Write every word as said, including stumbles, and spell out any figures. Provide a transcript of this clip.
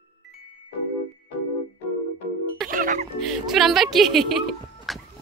줄 안 밟기.